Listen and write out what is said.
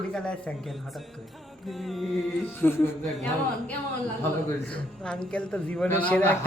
বিকালে আসছে আঙ্কেল হঠাৎ করে। কেমন কেমন লাগলো? ভালো করেছো। আঙ্কেল তো জীবনের সেরা।